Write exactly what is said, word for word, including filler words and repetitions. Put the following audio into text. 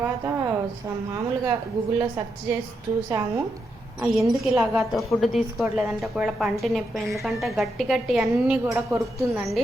తర్వాత మామూలుగా గూగుల్లో సెర్చ్ చేసి చూసాము, ఎందుకు ఇలాగా ఫుడ్ తీసుకోవట్లేదంటే ఒకవేళ పంటి నొప్పి, ఎందుకంటే గట్టి గట్టి అన్నీ కూడా కొరుకుతుందండి.